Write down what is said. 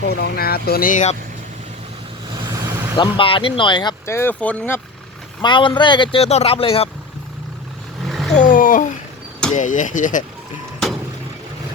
โคกหนองนาตัวนี้ครับ ลำบากนิดหน่อยครับ เจอฝนครับ มาวันแรกก็เจอต้อนรับเลยครับ โอ้ แย่แย่แย่